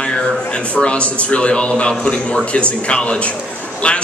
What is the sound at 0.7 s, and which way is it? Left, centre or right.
A man's voice, left.